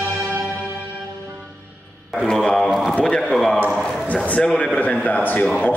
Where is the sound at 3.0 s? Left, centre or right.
Centre.